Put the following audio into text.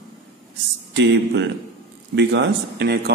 Stable, because in a